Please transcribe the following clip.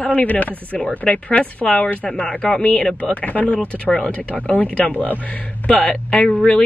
I don't even know if this is gonna work, but I pressed flowers that Matt got me in a book. I found a little tutorial on TikTok. I'll link it down below. But I really